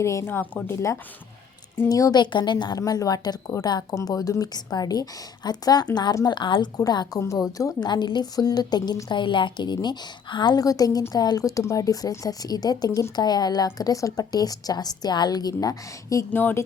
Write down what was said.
ಏನು ಹಾಕ್ಕೊಂಡಿಲ್ಲ. ನೀವು ಬೇಕಂದರೆ ನಾರ್ಮಲ್ ವಾಟರ್ ಕೂಡ ಹಾಕೊಬೋದು ಮಿಕ್ಸ್ ಮಾಡಿ, ಅಥವಾ ನಾರ್ಮಲ್ ಹಾಲು ಕೂಡ ಹಾಕೊಬೋದು. ನಾನಿಲ್ಲಿ ಫುಲ್ಲು ತೆಂಗಿನಕಾಯಲ್ಲೇ ಹಾಕಿದ್ದೀನಿ. ಹಾಲಿಗೂ ತೆಂಗಿನಕಾಯಿ ಹಾಲಿಗೂ ತುಂಬ ಡಿಫ್ರೆನ್ಸಸ್ ಇದೆ. ತೆಂಗಿನಕಾಯಿ ಹಾಲು ಹಾಕಿದ್ರೆ ಸ್ವಲ್ಪ ಟೇಸ್ಟ್ ಜಾಸ್ತಿ ಹಾಲ್ಗಿನ್ನ. ಈಗ ನೋಡಿ.